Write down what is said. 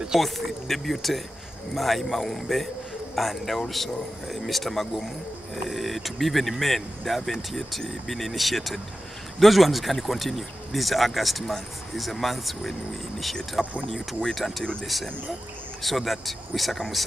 Both Deputy Mai Maumbe and also Mr. Magomu, to be even men that haven't yet been initiated. Those ones can continue. This August month is a month when we initiate upon you to wait until December so that we circumcise.